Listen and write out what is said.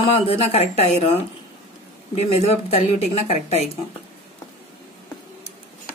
வந்ததுன்னா கரெக்ட் ஆயிரும். இப்படியே மெதுவாக இப்படி தள்ளி விட்டிங்கன்னா கரெக்ட் ஆகிக்கும்.